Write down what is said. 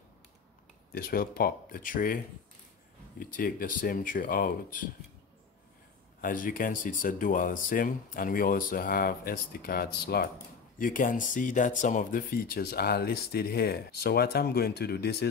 This will pop the tray. You take the SIM tray out. As you can see, it's a dual SIM, and we also have SD card slot. You can see that some of the features are listed here. So what I'm going to do, this is